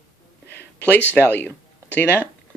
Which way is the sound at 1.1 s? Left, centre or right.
Left.